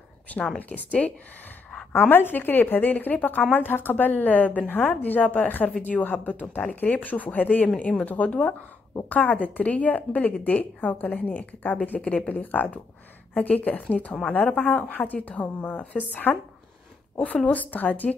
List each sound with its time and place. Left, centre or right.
0.3 s a woman's voice: left
1.9 s a woman's voice: left
17.5 s a woman's voice: left